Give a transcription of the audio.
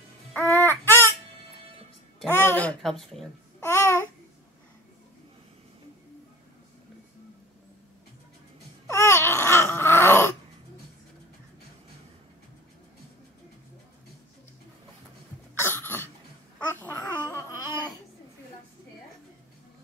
Definitely not a Cubs fan.